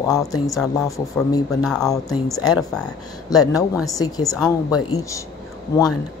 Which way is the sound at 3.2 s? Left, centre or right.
Centre.